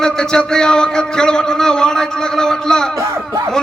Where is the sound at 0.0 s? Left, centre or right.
Centre.